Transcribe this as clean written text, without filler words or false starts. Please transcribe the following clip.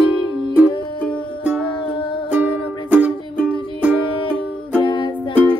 Eu não preciso de muito dinheiro, graças.